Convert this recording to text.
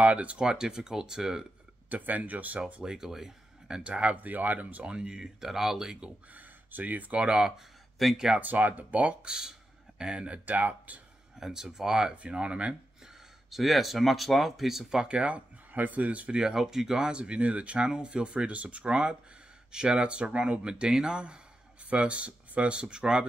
It's quite difficult to defend yourself legally and to have the items on you that are legal. So you've got to think outside the box and adapt and survive, you know what I mean? So yeah, so much love, peace the fuck out. Hopefully this video helped you guys. If you're new to the channel, feel free to subscribe. Shout outs to Ronald Medina, first subscriber.